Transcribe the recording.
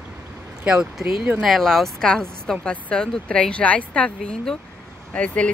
Que é o trilho, né? Lá os carros estão passando, o trem já está vindo, mas eles